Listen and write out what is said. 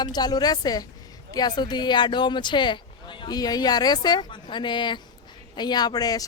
કામ ચાલુ રહેશે ત્યાં સુધી આ ડોમ છે એ અહીંયા રહેશે અને અહીંયા આપણે.